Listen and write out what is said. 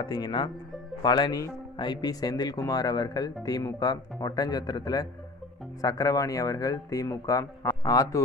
பார்த்தீங்கன்னா பழனி ஐபி செந்தில்குமார் அவர்கள் திமுக, ஒட்டன்சத்திரத்தில் சக்கரபாணி அவர்கள் திமுக, ஆத்தூர்.